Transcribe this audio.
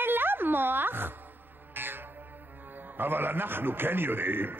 לא מוח. אבל אנחנו כן יודעים.